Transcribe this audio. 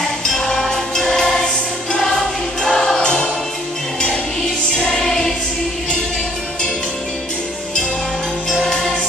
God bless the broken road that led me straight to you. God bless.